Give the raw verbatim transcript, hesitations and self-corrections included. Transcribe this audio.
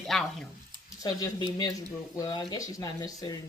Without him. So just be miserable. Well, I guess she's not necessarily.